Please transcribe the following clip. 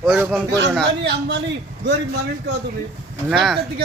ওইরকম করো না। আম্বানি আম্বানি গরিব মানুষ কও তুমি। না। সবথেকে।